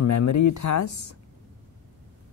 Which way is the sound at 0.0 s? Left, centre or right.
Left.